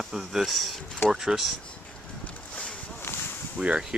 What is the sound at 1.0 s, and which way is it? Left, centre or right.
Speech, centre.